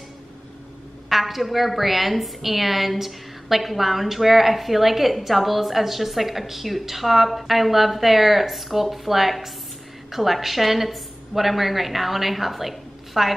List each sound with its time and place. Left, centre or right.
1.0 s a woman's voice: centre